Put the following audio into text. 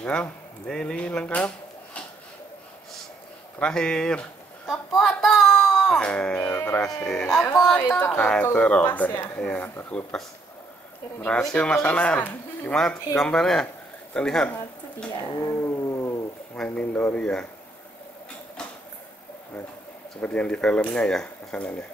Ya, daily lengkap. Terakhir. Kepotong. Terakhir. Kepotong. Oh, itu Nah, itu robek. Ya. Iya, kelupas. Berhasil Mas Hanan. Gimana gambarnya? Kita lihat. Itu dia. My Mindori ya. Nah, seperti yang di filmnya ya, Mas Hanan ya.